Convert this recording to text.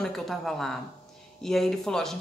Que eu tava lá. E aí ele falou, a gente